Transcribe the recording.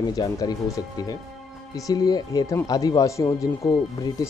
में जानकारी हो सकती है। इसीलिए हेथम आदिवासियों जिनको ब्रिटिश